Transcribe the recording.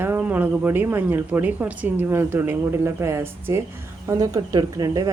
മുളക് പൊടി, മഞ്ഞൾപ്പൊടി, കുറച്ച് ഇഞ്ചി വെളുത്തുള്ളിയും കൂടിയുള്ള പേസ്റ്റ് അതൊക്കെ ഇട്ട് കൊടുക്കുന്നുണ്ട്.